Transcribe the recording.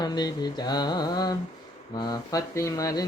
জান, মা ফাতিমার।